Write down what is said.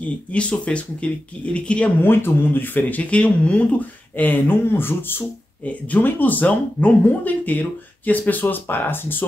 E isso fez com que ele queria muito um mundo diferente. Ele queria um mundo num jutsu de uma ilusão no mundo inteiro, que as pessoas parassem de